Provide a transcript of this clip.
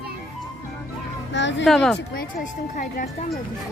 Ben az önce Tamam. çıkmaya çalıştım kaydıraktan da düştüm.